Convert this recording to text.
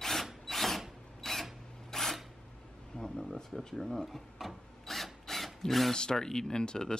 I don't know if that's sketchy or not. You're going to start eating into this.